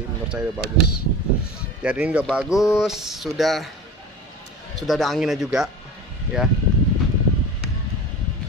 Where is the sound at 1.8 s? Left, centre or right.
Centre.